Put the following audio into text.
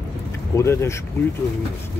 Oder der sprüht irgendwas.